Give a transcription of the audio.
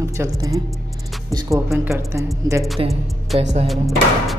अब चलते हैं, इसको ओपन करते हैं, देखते हैं कैसा है।